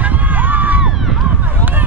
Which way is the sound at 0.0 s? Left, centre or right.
Right.